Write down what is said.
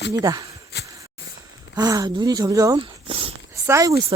아, 눈이 점점 쌓이고 있어요.